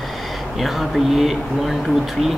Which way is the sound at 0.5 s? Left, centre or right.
Centre.